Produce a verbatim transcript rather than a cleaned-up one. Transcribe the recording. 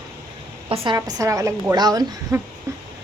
पसारा पसारा वाला गोडाऊन.